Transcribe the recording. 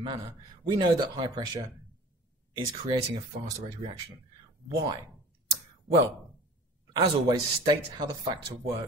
Manner, we know that high pressure is creating a faster rate of reaction. Why? Well, as always, state how the factor works.